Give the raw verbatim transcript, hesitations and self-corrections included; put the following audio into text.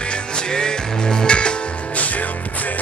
Yeah. She'll pretend.